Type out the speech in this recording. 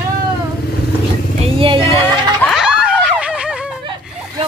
Iya.